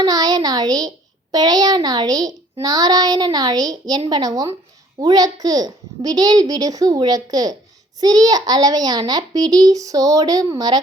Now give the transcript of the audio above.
நாய நாழி, பிழையா நாழி, நாராயண நாழி என்பனவும். உழக்கு விடேல் விடுகு உழக்கு. சிறிய அளவையான பிடி, சோடு, மரக்.